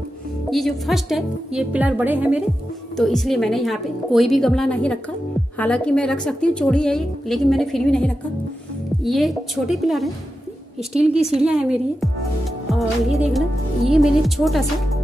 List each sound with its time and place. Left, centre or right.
0.5 s a woman's voice: centre
11.4 s a woman's voice: centre